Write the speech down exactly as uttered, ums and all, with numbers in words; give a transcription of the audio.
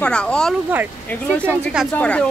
করা, all over এগুলোর সঙ্গে কাজ করা।